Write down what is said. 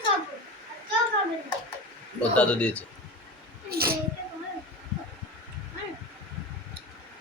খাবো, আর কেউ খাবে না। ওর দাদু দিয়েছে।